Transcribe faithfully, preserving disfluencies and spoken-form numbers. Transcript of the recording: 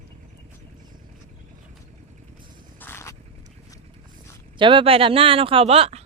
จะไปไปดำหน้าน้องเขาบ่